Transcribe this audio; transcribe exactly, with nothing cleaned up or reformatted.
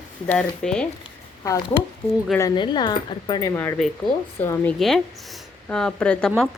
ದರ್ಬೆ ಹಾಗೂ ಹೂಗಳನ್ನೆಲ್ಲ ಅರ್ಪಣೆ ಮಾಡಬೇಕು ಸ್ವಾಮಿಗೆ. ಪ್ರಥಮ.